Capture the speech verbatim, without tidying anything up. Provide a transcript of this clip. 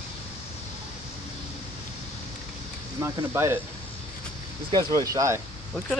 He's not gonna bite it. This guy's really shy. Look at